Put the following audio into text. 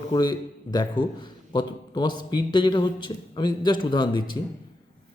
করে দেখো কত তোমার স্পিডটা যেটা হচ্ছে, আমি জাস্ট উদাহরণ দিচ্ছি।